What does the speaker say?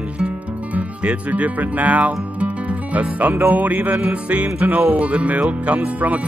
Kids are different now. Some don't even seem to know that milk comes from a